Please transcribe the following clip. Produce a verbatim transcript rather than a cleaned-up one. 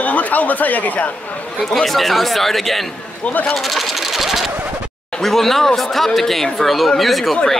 And then we start again. We will now stop the game for a little musical break.